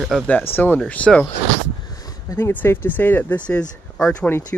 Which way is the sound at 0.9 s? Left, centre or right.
Centre.